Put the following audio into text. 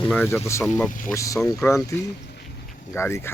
নয় যত সম্ভব পৌষ সংক্রান্তি, গাড়ি।